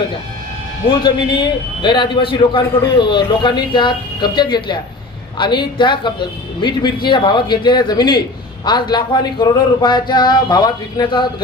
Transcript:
होत्या. मूळ जमिनी गैर आदिवासी लोकांनी त्या कब्ज्यात घेतल्या आणि त्या मीठ मिरचीच्या भावात घेतलेल्या जमिनी आज लाखो आणि करोडो रुपयाच्या भावात विकण्याचा.